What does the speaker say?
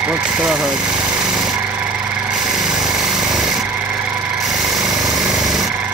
Works the hood.